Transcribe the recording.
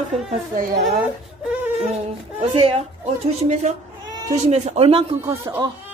얼만큼 컸어요? 오세요. 조심해서. 조심해서. 얼만큼 컸어?